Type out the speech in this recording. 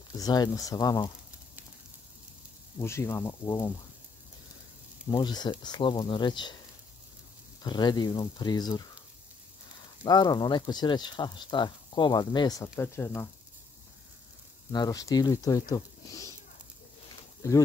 Zajedno sa vama uživamo u ovom, može se slobodno reći, predivnom prizoru. Naravno, neko će reći, ha, šta, komad mesa peče na roštilju i to je to. Ljudi,